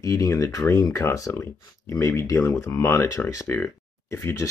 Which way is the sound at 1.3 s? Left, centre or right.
Left.